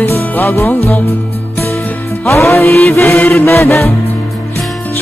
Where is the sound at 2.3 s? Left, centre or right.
Left.